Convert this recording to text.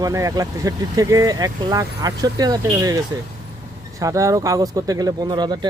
মানে 1,63,000 থেকে 1,68,000 টাকা হয়ে গেছে। সাথে আরও কাগজ করতে গেলে 15,000 টাকা।